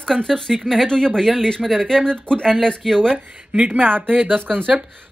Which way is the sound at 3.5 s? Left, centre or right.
Right.